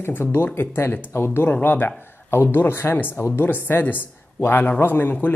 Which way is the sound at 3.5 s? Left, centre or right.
Left.